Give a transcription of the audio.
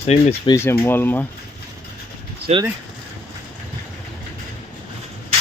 શૈલેષભાઈ છે મોલમાં. શેરડી.